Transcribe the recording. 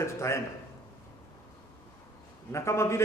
Tutaenda na kama vile.